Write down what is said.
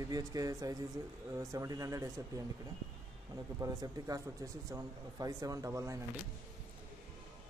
3 BHK size is 1700 SFT అండి. ఇక్కడ మనకు per SFT cost వచ్చేసి 5799 అండి.